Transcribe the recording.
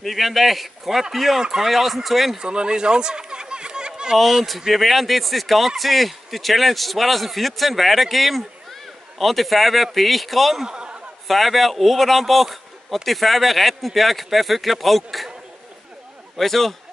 Wir werden euch kein Bier und keine Jausen zahlen, sondern ist uns. Und wir werden jetzt das Ganze, die Challenge 2014, weitergeben an die Feuerwehr Pechgraben, Feuerwehr Oberdambach und die Feuerwehr Reitenberg bei Vöcklabruck. Also,